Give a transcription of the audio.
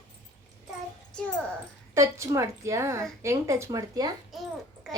Touch ಮಾಡ್ತೀಯಾ? ಹೆಂಗ್ touch ಮಾಡ್ತೀಯಾ?